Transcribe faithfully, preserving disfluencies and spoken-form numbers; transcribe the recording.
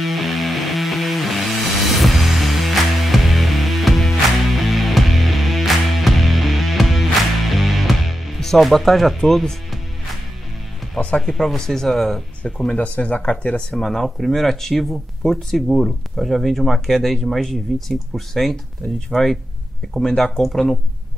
Pessoal, boa tarde a todos. Vou passar aqui para vocês as recomendações da carteira semanal. Primeiro ativo, Porto Seguro. Então já vem de uma queda aí de mais de vinte e cinco por cento. Então a gente vai recomendar a compra no